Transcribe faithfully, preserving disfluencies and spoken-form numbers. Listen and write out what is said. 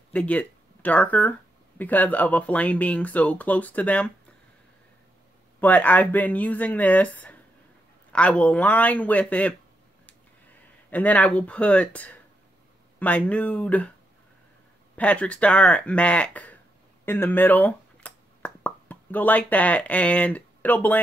They get darker because of a flame being so close to them. But I've been using this. I will line with it, and then I will put my nude Patrick Starrr MAC in the middle. Go like that, and it'll blend.